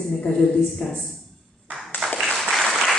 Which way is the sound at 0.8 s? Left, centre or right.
Centre.